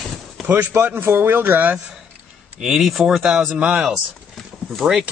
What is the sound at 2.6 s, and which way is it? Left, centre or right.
A man's voice, centre.